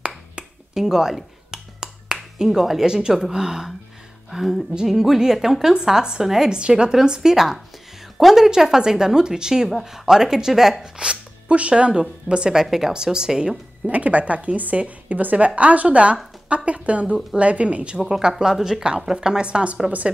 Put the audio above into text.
Engole, engole. A gente ouve de engolir, até um cansaço, né? Eles chegam a transpirar. Quando ele estiver fazendo a nutritiva, a hora que ele estiver puxando, você vai pegar o seu seio, né, que vai estar aqui em C, e você vai ajudar apertando levemente. Vou colocar pro lado de cá, para ficar mais fácil para você.